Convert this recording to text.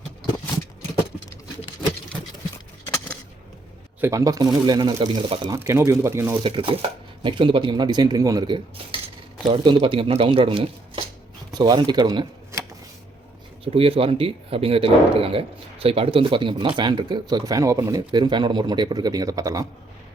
So இப்போ unbox பண்ணோன்னே உள்ள என்னென்ன இருக்குது அப்படிங்கிறத பார்த்தலாம். கெனோபி வந்து பார்த்தீங்கன்னா ஒரு செட் இருக்குது. நெக்ஸ்ட் வந்து பார்த்தீங்கன்னா டிசைன் ரிங் ஒன்று இருக்குது. ஸோ அடுத்து வந்து பார்த்தீங்க அப்படின்னா டவுன் ராட் ஒன்று. So warranty card ஒன்று. So 2 years warranty அப்படிங்கிறத தெளிவாக கொடுத்துருக்காங்க. ஸோ இப்போ அடுத்து வந்து பார்த்திங்க அப்படின்னா ஃபேன் இருக்குது. ஸோ இப்போ ஃபேன் ஓப்பன் பண்ணி வெறும் ஃபேனோட மோட்டர் மட்டும் எப்படி இருக்குது அப்படிங்கிறத பார்த்தலாம்.